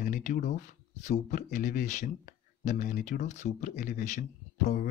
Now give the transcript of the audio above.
Magnitude of super elevation, the magnitude of super elevation.